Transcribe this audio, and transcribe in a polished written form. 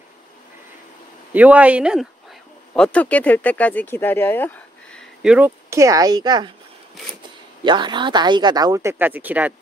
요 아이는 어떻게 될 때까지 기다려요? 요렇게 아이가 여러 아이가 나올 때까지